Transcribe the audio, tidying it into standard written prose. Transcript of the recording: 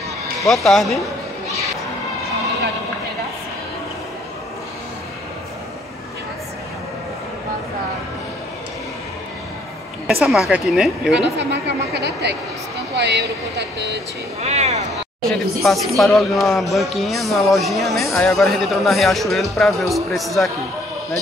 Boa tarde. Essa marca aqui, né? Euro. A nossa marca é a marca da Technos, tanto a Euro quanto a Touch. A gente parou ali numa banquinha, numa lojinha, né? Aí agora a gente entrou na Riachuelo para ver os preços aqui, né?